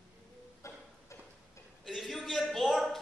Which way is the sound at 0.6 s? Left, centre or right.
Left.